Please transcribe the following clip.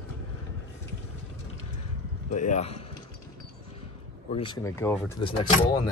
But yeah, we're just gonna go over to this next hole and